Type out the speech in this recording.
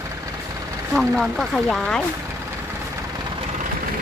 ห้องนอนก็ขยาย